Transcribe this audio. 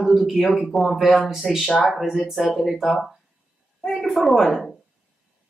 Do que eu, que governo os seis chakras, etc. e tal. Aí ele falou, olha,